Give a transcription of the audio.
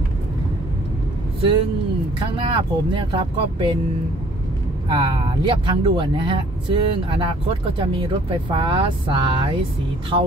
ซึ่งข้างหน้าผมเนี่ยครับก็เป็น เลียบทางด่วนนะฮะซึ่งอนาคตก็จะมีรถไฟฟ้าสายสีเทา